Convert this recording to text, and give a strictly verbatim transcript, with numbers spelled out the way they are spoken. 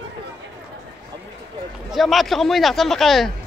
Ziah mah tluk mui nak cam va kal.